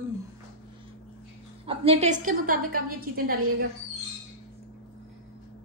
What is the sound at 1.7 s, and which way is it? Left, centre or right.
A woman's voice, centre.